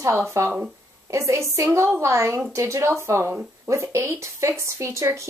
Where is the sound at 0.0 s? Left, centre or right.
Right.